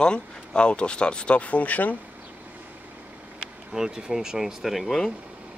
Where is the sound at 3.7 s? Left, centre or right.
Centre.